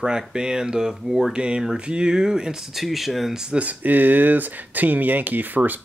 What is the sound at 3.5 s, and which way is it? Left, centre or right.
Speech, right.